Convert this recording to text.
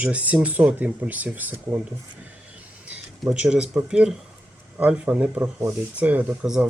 Вже 700 імпульсів в секунду. Бо через папір альфа не проходить. Це я доказав.